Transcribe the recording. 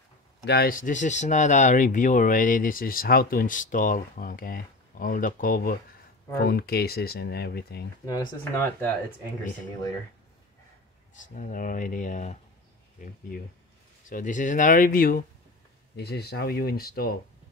Guys, this is not a review already. This is how to install, okay? All the cover, phone cases and everything. No, this is not that. It's Anker Simulator. It's not already a review. So this is not a review. This is how you install.